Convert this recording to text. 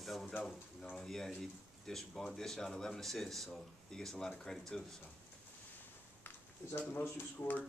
Double-double. You know, yeah, he dished out 11 assists, so he gets a lot of credit too. So. Is that the most you've scored?